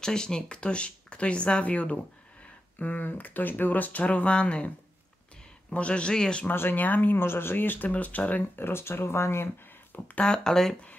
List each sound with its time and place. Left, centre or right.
0.0 s speech: centre
6.4 s speech: left
8.5 s speech: left
9.9 s speech: left
10.2 s speech: centre